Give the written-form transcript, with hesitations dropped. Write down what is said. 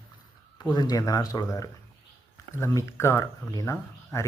பூதஞ்சேந்தனார் சொல்கிறார். இதில் மிக்கார் அப்படின்னா